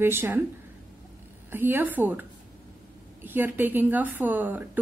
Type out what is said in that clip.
Here 4. Here taking of 2.